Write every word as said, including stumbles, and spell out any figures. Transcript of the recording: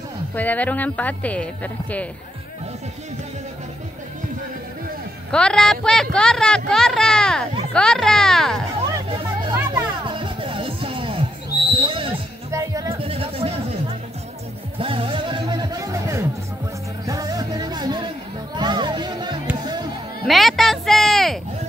Puede haber un empate, pero es que... ¡Corra, pues! ¡Corra, corra! ¡Corra! ¡Métanse!